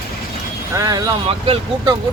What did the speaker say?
எல்லாம் மக்கள் கூட்டம்.